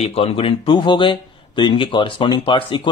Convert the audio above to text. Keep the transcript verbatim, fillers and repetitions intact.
ये congruent proof हो गए तो इनके corresponding parts equal.